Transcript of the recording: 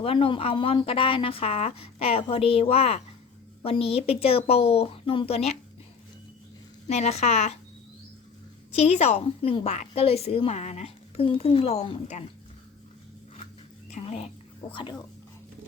ว่านมอัลมอนด์ก็ได้นะคะ แต่พอดีว่า วันนี้ไปเจอโปรนมตัวเนี้ย ในราคา ชิ้นที่2 1 บาทก็เลยซื้อมานะเพิ่งลองเหมือนกัน ครั้งแรกอะโวคาโด